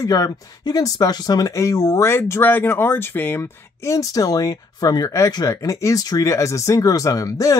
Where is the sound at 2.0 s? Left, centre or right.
Left.